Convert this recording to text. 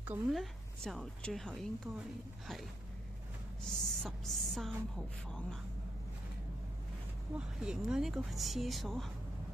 咁呢，就最後應該係13號房啦。哇，型啊！呢個廁所。